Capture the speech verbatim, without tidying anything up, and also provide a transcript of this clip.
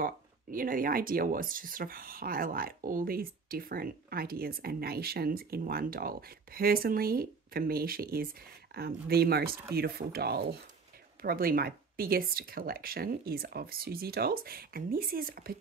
You know, the idea was to sort of highlight all these different ideas and nations in one doll. Personally, for me, she is um, the most beautiful doll. Probably my biggest collection is of Susie dolls, and this is a